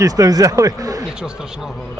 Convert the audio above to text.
Якісь там взяли. Нічого страшного.